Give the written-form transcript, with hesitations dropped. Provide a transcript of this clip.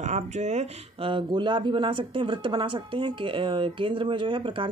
आप जो है गोला भी बना सकते हैं, वृत्त बना सकते हैं। केंद्र में जो है प्रकार।